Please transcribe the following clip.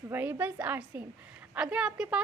Variables are same. अगर आपके पास